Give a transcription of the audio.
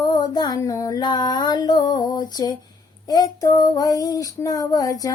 જશોદાનો લાલો છે, એ તો વૈષ્ણવ.